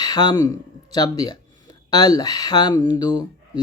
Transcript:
হাম চাপ দিয়া, আলহামদু।